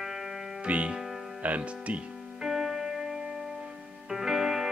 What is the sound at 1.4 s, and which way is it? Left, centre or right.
Speech, right.